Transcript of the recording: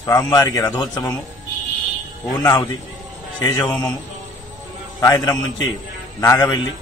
స్వామివారికి రథోత్సవము, పూర్ణాహుతి, శేషహోమము, సాయంత్రం నుంచి నాగవెల్లి.